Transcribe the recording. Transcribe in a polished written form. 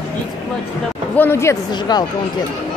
Дети плачут. Вон у деда зажигалка, вон дед.